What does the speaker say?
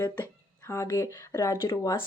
ಹಾಗೆ ರಾಜರು ವಾಸ.